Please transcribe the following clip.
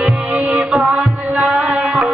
বাংলার।